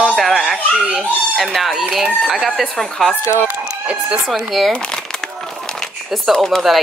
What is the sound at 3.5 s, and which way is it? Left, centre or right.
Chicken, right.